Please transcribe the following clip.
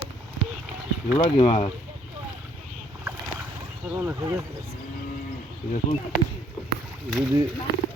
জোড়া কি মাছ? দেখুন যদি।